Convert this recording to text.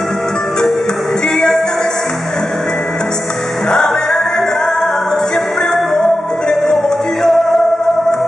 Y hasta decías haber anhelado siempre un hombre como yo.